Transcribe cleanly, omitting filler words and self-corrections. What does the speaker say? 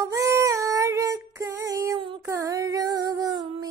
அழுக்கையும் கழுவுமே.